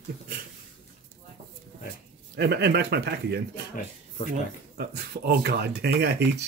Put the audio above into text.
And back to my pack again. Hey, first pack. Oh god dang, I hate